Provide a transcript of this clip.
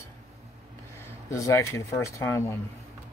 This is actually the first time I'm